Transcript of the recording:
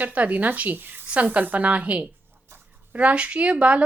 साक्षरता दिनाची संकल्पना आहे. राष्ट्रीय बाल.